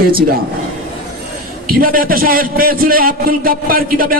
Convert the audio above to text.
পেয়েছিল? কিভাবে এত সাহস পেয়েছিল আব্দুল গাফফার? কিভাবে?